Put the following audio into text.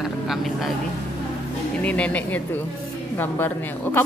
Rekamin lagi. Ini neneknya tuh gambarnya. Oh, kamu.